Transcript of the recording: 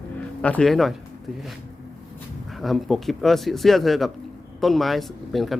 อ่ะถือให้หน่อยถือให้หน่อย อ่ะปกคลิปเออเสื้อเธอกับต้นไม้เป็นกัน